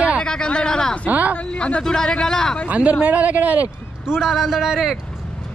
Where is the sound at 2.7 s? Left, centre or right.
Right.